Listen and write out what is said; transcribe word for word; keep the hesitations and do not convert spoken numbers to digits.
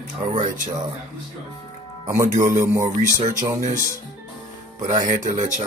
All right, y'all. I'm gonna do a little more research on this, but I had to let y'all.